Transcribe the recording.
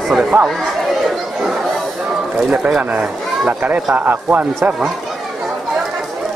De foul. Ahí le pegan la careta a Juan Serna.